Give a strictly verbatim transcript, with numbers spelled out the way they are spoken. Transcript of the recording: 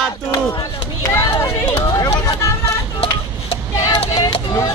Tu.